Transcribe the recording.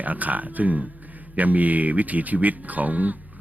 อาข่าซึ่ง ยังมีวิถีชีวิตของ